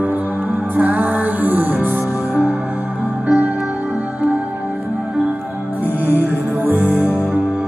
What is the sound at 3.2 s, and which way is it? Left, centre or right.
Music, right.